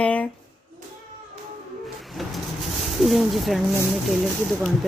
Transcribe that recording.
है। जी फ्रेंड, मैं अपने टेलर की दुकान पे।